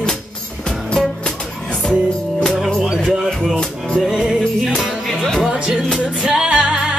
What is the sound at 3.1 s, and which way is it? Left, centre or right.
Music, centre.